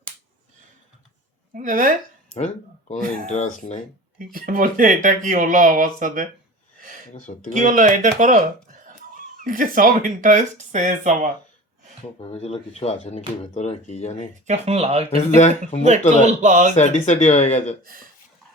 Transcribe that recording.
হ্যাঁ, কোনো ইন্টারেস্ট নেই। বলছে এটা কি হলো আমার সাথে? এটা সত্যি। কি হলো এটা করো যে সব ইন্টারেস্ট শেষ আমার। ও ভেবেছিল কিছু আছে নাকি ভেতরে, কি জানি। কেমন লাগছে? দেখ, মুখটা কেমন লাগছে? স্যাডি স্যাডি হয়ে গেছে।